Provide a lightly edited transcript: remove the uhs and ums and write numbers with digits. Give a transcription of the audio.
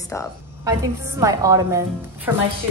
Stop. I think this is my ottoman for my shoot.